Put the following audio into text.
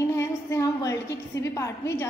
है उससे हम वर्ल्ड के किसी भी पार्ट में जा।